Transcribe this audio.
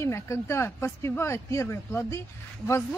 Когда поспевают первые плоды, возложен.